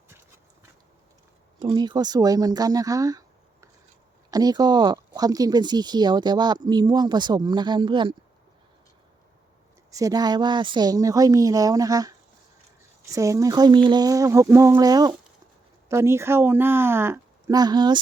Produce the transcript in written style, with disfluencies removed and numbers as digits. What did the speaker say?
ตรงนี้ก็สวยเหมือนกันนะคะ อันนี้ก็ความจริงเป็นสีเขียว แต่ว่ามีม่วงผสมนะคะเพื่อน เสียดายว่าแสงไม่ค่อยมีแล้วนะคะ แสงไม่ค่อยมีแล้ว6 โมงแล้ว ตอนนี้เข้าหน้า Herbst.